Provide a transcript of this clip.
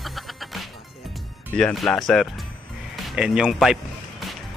Yan, placer. And yung pipe.